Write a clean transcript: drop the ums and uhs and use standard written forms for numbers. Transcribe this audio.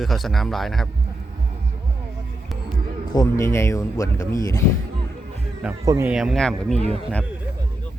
คือเข้าสนามหลายนะครับ โคมใหญ่ๆอ้วนๆก็มีนะ ครับโคมใหญ่ๆงามๆก็มีอยู่นะครับ